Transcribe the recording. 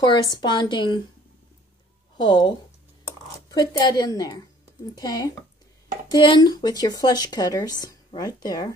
Corresponding hole, put that in there, okay? Then with your flush cutters right there.